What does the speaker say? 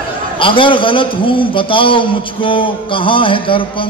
अगर गलत हूँ बताओ मुझको, कहाँ है दर्पण।